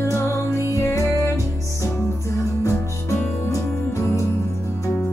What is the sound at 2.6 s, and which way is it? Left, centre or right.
Music, left.